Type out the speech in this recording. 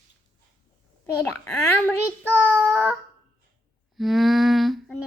फिर આમ રીતો. અને.